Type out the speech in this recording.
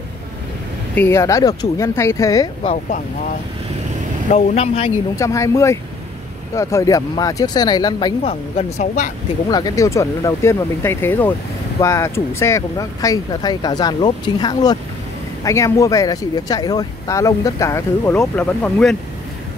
Thì đã được chủ nhân thay thế vào khoảng đầu năm 2020. Tức là thời điểm mà chiếc xe này lăn bánh khoảng gần 6 vạn thì cũng là cái tiêu chuẩn lần đầu tiên mà mình thay thế rồi. Và chủ xe cũng đã thay cả dàn lốp chính hãng luôn. Anh em mua về là chỉ việc chạy thôi, ta lông tất cả các thứ của lốp là vẫn còn nguyên.